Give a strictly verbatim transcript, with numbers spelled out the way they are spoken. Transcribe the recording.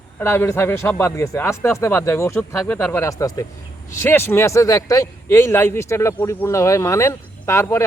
Diabetes থাকবে, সব বাদ গেছে। আস্তে আস্তে বাদ যাবে, ওষুধ থাকবে, তারপরে আস্তে আস্তে। শেষ মেসেজ একটাই, এই লাইফ স্টাইলটা পরিপূর্ণভাবে মানেন, তারপরে।